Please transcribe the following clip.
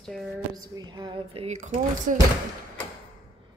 Upstairs we have a closet.